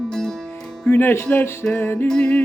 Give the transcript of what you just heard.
Güneşler seni.